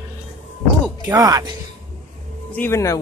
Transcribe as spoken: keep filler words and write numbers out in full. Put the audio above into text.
Oh, God. There's even a